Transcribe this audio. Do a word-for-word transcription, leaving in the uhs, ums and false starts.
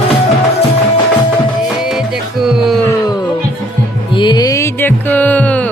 এই দেখো, এই দেখো।